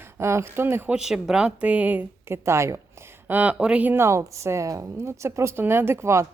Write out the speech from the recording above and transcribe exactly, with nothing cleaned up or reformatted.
Хто не хоче брати Китаю. Оригінал це, ну, це просто неадекватно.